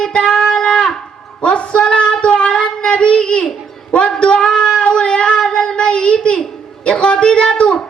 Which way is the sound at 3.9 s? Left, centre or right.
Left.